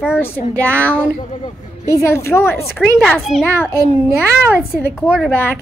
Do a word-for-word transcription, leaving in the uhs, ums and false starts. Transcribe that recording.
First down. He's going to throw it screen pass now, and now it's to the quarterback.